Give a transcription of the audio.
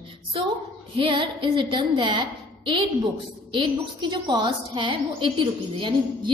So here is written that 8 books की जो cost है वो 80 रुपीज है, यानी।